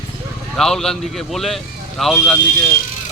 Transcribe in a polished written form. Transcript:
রাহুল গান্ধীকে বলে, রাহুল গান্ধীকে।